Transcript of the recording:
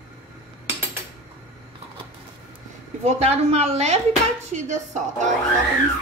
E vou dar uma leve batida só, tá? Só pra